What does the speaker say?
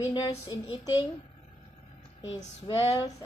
Winners in eating is wealth.